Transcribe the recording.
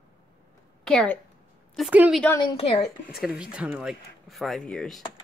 Carrot. It's gonna be done in carrot. It's gonna be done in like 5 years.